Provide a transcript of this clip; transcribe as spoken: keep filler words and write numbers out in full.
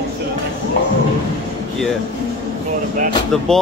Yeah. The ball.